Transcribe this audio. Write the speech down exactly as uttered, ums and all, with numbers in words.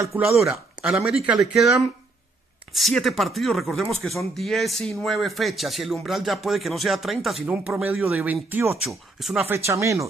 Calculadora. Al América le quedan siete partidos, recordemos que son diecinueve fechas y el umbral ya puede que no sea treinta, sino un promedio de veintiocho, es una fecha menos.